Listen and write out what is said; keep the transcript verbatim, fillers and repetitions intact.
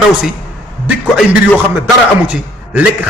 Ndaw si dig ko ay mbir yoo xam ne dara amu ci lekk.